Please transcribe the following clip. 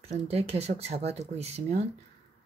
그런데 계속 잡아두고 있으면